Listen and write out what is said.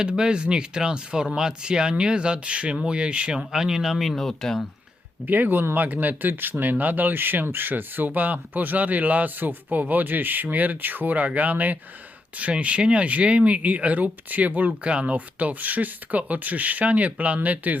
Bez nich transformacja nie zatrzymuje się ani na minutę. Biegun magnetyczny nadal się przesuwa, pożary lasów, powodzie, śmierć, huragany, trzęsienia ziemi i erupcje wulkanów. To wszystko oczyszczanie planety.